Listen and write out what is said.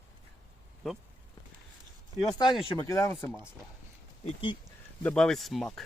Стоп. І останнє, що ми кидаємо, це масло, який додавить смак.